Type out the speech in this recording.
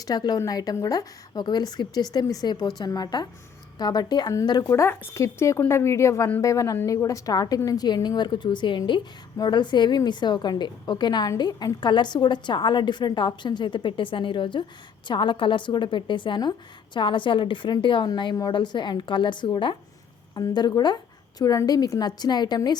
స్టాక్లో ఉన్న ఐటెం కూడా ఒకవేళ స్కిప్ చేస్తే మిస్ అయిపోవచ్చు అనమాట. కాబట్టి అందరూ కూడా స్కిప్ చేయకుండా video one by one అన్నీ కూడా స్టార్టింగ్ నుంచి ఎండింగ్ వరకు చూసేయండి. మోడల్స్ ఏవి మిస్ అవ్వకండి, ఓకేనా అండి? అండ్ కలర్స్ కూడా చాలా డిఫరెంట్ ఆప్షన్స్ అయితే పెట్టేశాను ఈరోజు. చాలా కలర్స్ కూడా పెట్టేశాను. చాలా చాలా డిఫరెంట్గా ఉన్నాయి models and colours కూడా. అందరూ కూడా చూడండి, మీకు నచ్చిన ఐటెంని.